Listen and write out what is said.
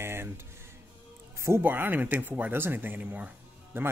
And Fubar, I don't even think Fubar does anything anymore.